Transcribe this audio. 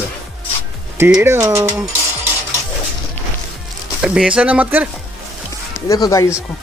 टेढ़ो भेसा ना मत कर। देखो गाइस इसको।